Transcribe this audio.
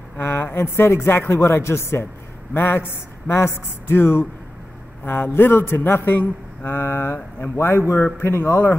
And said exactly what I just said. Masks do little to nothing, and why we're pinning all our